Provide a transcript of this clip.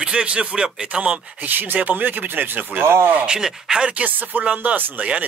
Bütün hepsini full yap. E tamam, hiç kimse yapamıyor ki bütün hepsini full yap. Şimdi herkes sıfırlandı aslında. Yani.